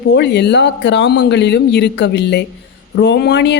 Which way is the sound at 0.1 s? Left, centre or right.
Left.